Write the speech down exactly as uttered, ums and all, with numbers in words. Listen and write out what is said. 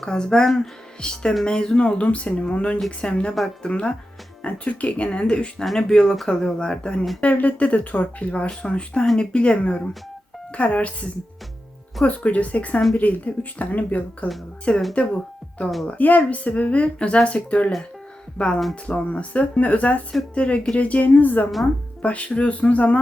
Az. Ben işte mezun olduğum senem, ondan önceki senemine baktığımda yani Türkiye genelinde üç tane biyolog alıyorlardı. Hani devlette de torpil var sonuçta. Hani bilemiyorum. Karar sizin. Koskoca seksen bir ilde üç tane biyolog alıyorlar. Sebebi de bu doğal olarak. Diğer bir sebebi özel sektörle bağlantılı olması. Şimdi özel sektöre gireceğiniz zaman başvuruyorsunuz ama